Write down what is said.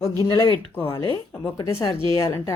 ఒక గిన్నెలో పెట్టుకోవాలి. ఒకటేసారి చేయాలంటే.